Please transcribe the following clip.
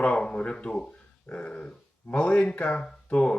Правому ряду маленька, то